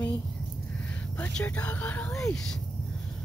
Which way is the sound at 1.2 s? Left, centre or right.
Left.